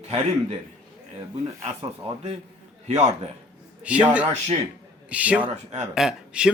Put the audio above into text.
Terimdir. Bunun esas adı hiyardır. Hiyaraşı. Hiyaraşı, evet.